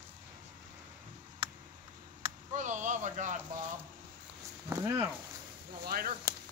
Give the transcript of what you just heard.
For the love of God, Bob. I know. Want a lighter?